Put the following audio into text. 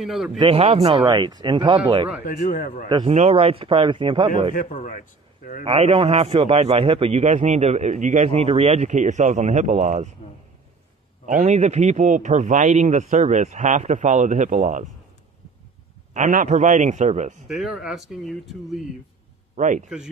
They have no rights in public. They do have rights. There's no rights to privacy in public. They have HIPAA rights. I don't have to abide by HIPAA. You guys need to re-educate yourselves on the HIPAA laws. Only the people providing the service have to follow the HIPAA laws. I'm not providing service. They are asking you to leave. Right.